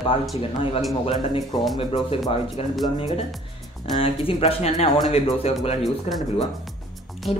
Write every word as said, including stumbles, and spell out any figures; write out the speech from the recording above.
පාවිච්චි කරනවා. ඒ වගේම ඔයගලන්ට මේ Chrome web browser එක පාවිච්චි කරන්න පුළුවන් මේකට. කිසිම ප්‍රශ්නයක් නැහැ, ඕන වෙබ් බ්‍රවුසර් එකක් ඔයගලන්ට යූස් කරන්න පුළුවන්. ඊට